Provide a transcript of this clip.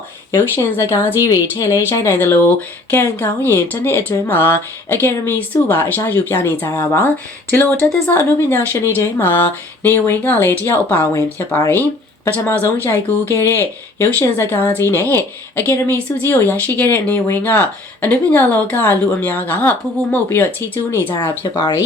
ရုပ်ရှင်ဇာတ်ကားကြီးတွေထည့်လဲရိုက်နိုင်သလိုကံကောင်းရင်တစ်နှစ်အတွင်းမှာအကယ်ဒမီဆုပါအရယူပြနေကြတာပါ။ဒီလိုတက်သစ်စအနုပညာရှင်တွေထဲမှာနေဝင်းကလည်းတယောက်အပါအဝင်ဖြစ်ပါတယ်။ပထမဆုံးရိုက်ကူးခဲ့တဲ့ရုပ်ရှင်ဇာတ်ကားကြီးနဲ့အကယ်ဒမီဆုကြီးကိုရရှိခဲ့တဲ့နေဝင်းကအနုပညာလောကလူအများကဖူးဖူးမှုတ်ပြီးတော့ချီးကျူးနေကြတာဖြစ်ပါတယ်။